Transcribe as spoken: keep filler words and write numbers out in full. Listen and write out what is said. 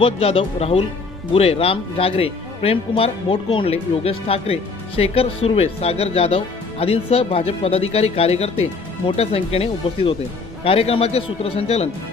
जाधव, राहुल गुरे, राम जागरे, प्रेमकुमार मोटगोंडले, योगेश ठाकरे, शेखर सुर्वे, सागर जाधव आदींसह भाजप पदाधिकारी, कार्यकर्ते मोठ्या संख्येने उपस्थित होते. कार्यक्रमाचे सूत्रसंचालन.